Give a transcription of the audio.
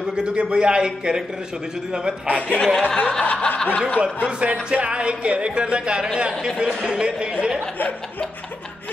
લોકો કીધું કે ભાઈ, આ એક કેરેક્ટર શોધી શોધીને અમે થાકી ગયા છે, બીજું બધું સેટ છે, આ એક કેરેક્ટરના કારણે આખી ફિલ્મ ડિલે થઈ છે.